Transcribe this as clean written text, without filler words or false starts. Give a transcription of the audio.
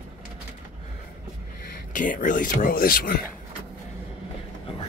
Can't really throw this one. We're